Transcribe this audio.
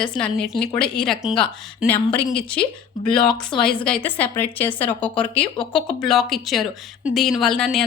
అన్నిటిని కూడా ఈ రకంగా నెంబరింగ్ ఇచ్చి బ్లాక్స్ వైజ్గా అయితే సెపరేట్ చేస్తారు. ఒక్కొక్కరికి ఒక్కొక్క బ్లాక్ ఇచ్చారు. దీనివలన నేను